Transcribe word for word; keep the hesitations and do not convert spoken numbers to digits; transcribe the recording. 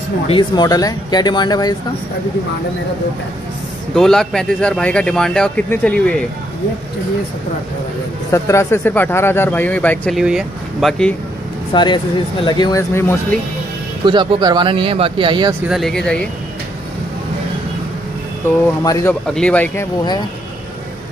बीस मॉडल है। क्या डिमांड है भाई इसका? इसका भी डिमांड है मेरा दो पैंतीस। दो लाख पैंतीस हज़ार भाई का डिमांड है। और कितनी चली हुई है? ये चलिए सत्रह अठारह हज़ार। सत्रह से सिर्फ अठारह हज़ार भाइयों की बाइक चली हुई है। बाकी सारे एसेसरीज इसमें लगे हुए हैं, इसमें मोस्टली कुछ आपको करवाना नहीं है। बाकी आइए आप सीधा लेके जाइए। तो हमारी जो अगली बाइक है वो है।